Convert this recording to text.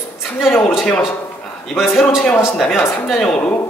3년형으로 이번에 새로 채용하신다면 3년형으로.